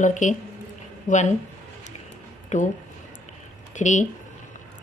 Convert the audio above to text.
Colour के 1 2 3।